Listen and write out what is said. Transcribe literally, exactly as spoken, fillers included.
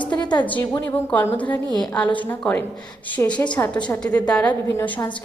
বিস্তারে তার জীবন এবং কর্মধারা নিয়ে আলোচনা করেন। শেষে ছাত্রছাত্রীদের দ্বারা বিভিন্ন সাংস্কৃতিক।